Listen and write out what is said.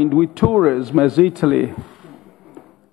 With tourism as Italy.